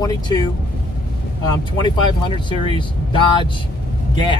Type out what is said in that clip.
22 2500 series Dodge gas.